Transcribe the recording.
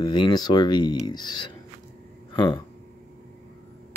Venusaur V's. Huh.